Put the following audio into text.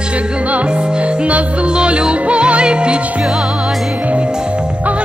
Глаз назло любой печали.